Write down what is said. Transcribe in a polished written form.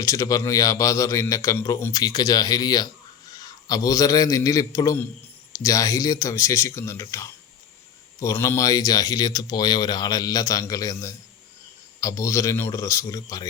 വിളിച്ചിട്ട് പറഞ്ഞു, യാ അബാദർ ഇന്നക ഇംറുഉം ഫീക ജാഹിലിയ, അബൂദറെ നിന്നിലിപ്പോഴും ജാഹിലിയത്ത് അവശേഷിക്കുന്നുണ്ട് കേട്ടോ, പൂർണ്ണമായി ജാഹിലിയത്ത് പോയ ഒരാളല്ല താങ്കൾ എന്ന് അബൂദറിനോട് റസൂൽ പറയും.